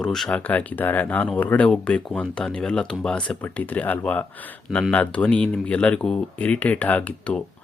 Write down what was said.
Shock ಆಗಿದ್ದಾರೆ. ನಾನು ಹೊರಗಡೆ ಹೋಗಬೇಕು ಅಂತ ನೀವೆಲ್ಲ ತುಂಬ ಆಸೆ ಪಟ್ಟಿದ್ರಿ ಅಲ್ವಾ? ನನ್ನ ಧ್ವನಿ ನಿಮಗೆಲ್ಲರಿಗೂ ಇರಿಟೇಟ್ ಆಗಿತ್ತು.